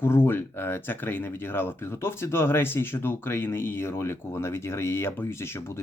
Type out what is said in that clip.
Роль ця країна відіграла в підготовці до агресії щодо України і роль, яку вона відіграє, я боюся, що буде.